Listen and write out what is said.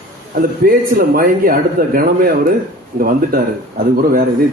அந்த பேச்சுல மயங்கி அடுத்த கணமே அவரு இங்க வந்துட்டாரு. அதுக்கப்புறம் வேற எதையும்.